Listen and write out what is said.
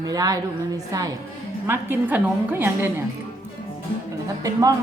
ไม่ได้ลูกมันไม่ใช่มักกินขนมก็อย่างเดียวเนี่ย ถ้าเป็นม่อง